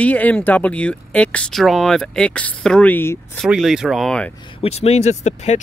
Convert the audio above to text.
BMW xDrive X3 3-litre i, which means it's the petrol.